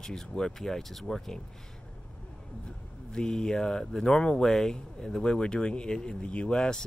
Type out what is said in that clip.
Where PIH is working. The normal way, and the way we're doing it in the U.S.